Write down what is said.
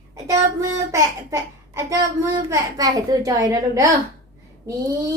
ตบมือแปะแปะ ตบมือแปะแปะให้ตู้จอยเด้อลูกเด้อ นี่